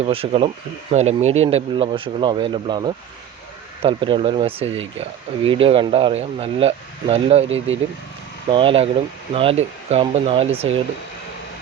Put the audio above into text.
പശുക്കളും നല്ല മീഡിയം ടൈപ്പിലുള്ള പശുക്കളും അവൈലബിൾ ആണ്. താല്പര്യമുള്ളവർ മെസ്സേജ് അയയ്ക്കുക. വീഡിയോ കണ്ടാൽ അറിയാം, നല്ല നല്ല രീതിയിൽ നാലകടും നാല് കാമ്പ് നാല് സൈഡ്.